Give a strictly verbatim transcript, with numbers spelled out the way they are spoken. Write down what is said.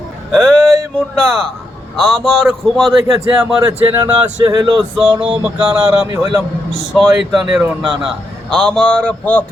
এই মুন্না, আমার ক্ষমা দেখেছে আমার চেনে না, সে হলো জনম কানার, আমি হইলাম শয়তানেরও নানা। আমার পথ।